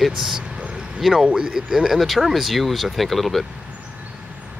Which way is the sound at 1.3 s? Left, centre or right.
Right.